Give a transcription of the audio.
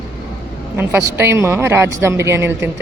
ನಾನು first time Raj ದಮ್ ಬಿರಿಯಾನಿಯಲ್ಲಿ ತಿಂತ.